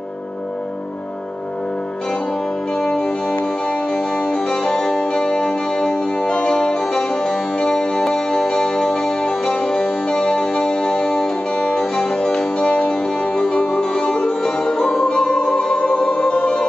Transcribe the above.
(no speech)